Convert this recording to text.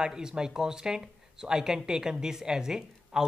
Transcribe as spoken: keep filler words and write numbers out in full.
Is my constant, so I can take this as a.